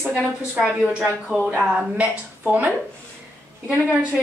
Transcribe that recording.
We're going to prescribe you a drug called metformin. You're going to go to